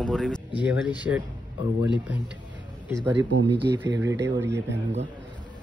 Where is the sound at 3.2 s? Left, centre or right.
Right.